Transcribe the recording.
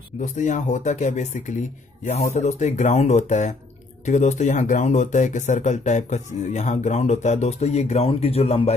दोस्तों यहाँ होता क्या बेसिकली, यहाँ होता है दोस्तों एक ग्राउंड होता है, ठीक है दोस्तों। यहाँ ग्राउंड होता है एक सर्कल टाइप का, यहाँ ग्राउंड होता है दोस्तों। ये ग्राउंड की जो लंबाई।